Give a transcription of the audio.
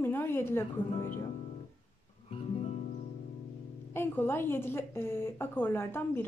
Minör yedili akorunu veriyor. En kolay yedili akorlardan biri.